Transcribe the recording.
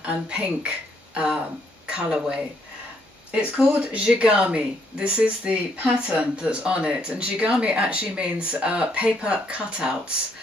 And pink colorway. It's called Jigami. This is the pattern that's on it, and Jigami actually means paper cutouts.